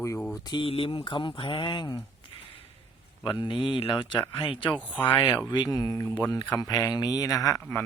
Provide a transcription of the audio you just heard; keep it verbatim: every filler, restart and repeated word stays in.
อยู่ที่ริมคำแพง วันนี้เราจะให้เจ้าควายอะวิ่งบนคำแพงนี้นะฮะมัน